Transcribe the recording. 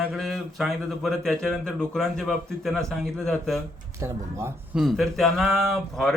सांगितलं तर परत त्याच्यानंतर डुकरांच्या बाबतीत त्यांना सांगितलं जातं. त्यांना बोलवा. तर त्यांना.